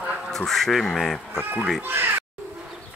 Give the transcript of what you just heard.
Touché mais pas coulé.